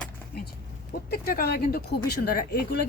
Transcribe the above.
এই যে প্রত্যেকটা কালার কিন্তু খুবই সুন্দর। আর এগুলো।